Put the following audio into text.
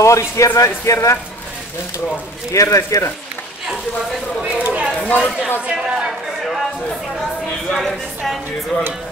Favor, izquierda, izquierda. Izquierda, izquierda. Individual.